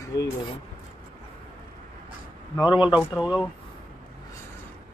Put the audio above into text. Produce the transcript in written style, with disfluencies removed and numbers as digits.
वही करो। Normal router होगा वो।